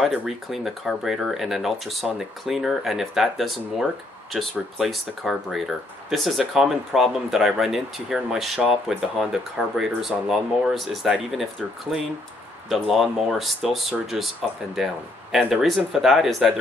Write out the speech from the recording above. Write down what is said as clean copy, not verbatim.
Try to reclean the carburetor in an ultrasonic cleaner, and if that doesn't work, just replace the carburetor. This is a common problem that I run into here in my shop with the Honda carburetors on lawnmowers, is that even if they're clean, the lawnmower still surges up and down. And the reason for that is that